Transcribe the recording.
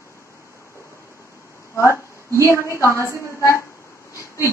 और ये हमें कहाँ से मिलता है? तो